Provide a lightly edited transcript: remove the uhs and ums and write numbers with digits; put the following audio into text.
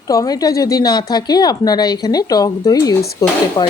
Tomato যদি না থাকে আপনারা এখানে টক দই ইউজ করতে পারেন।